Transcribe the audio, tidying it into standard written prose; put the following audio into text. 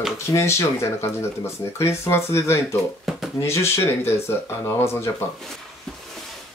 記念仕様みたいな感じになってますね。クリスマスデザインと20周年みたいです。Amazon Japan。